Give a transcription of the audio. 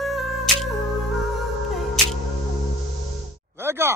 רגע!